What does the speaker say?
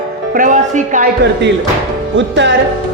प्रवासी काय करतील? उत्तर.